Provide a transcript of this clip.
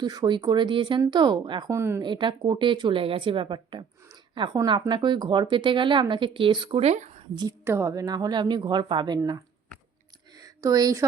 সই করে দিয়েছেন, তো এখন এটা কোর্টে চলে গেছে ব্যাপারটা। এখন আপনাকে ওই ঘর পেতে গেলে আপনাকে কেস করে জিততে হবে, না হলে আপনি ঘর পাবেন না। তো এই সব।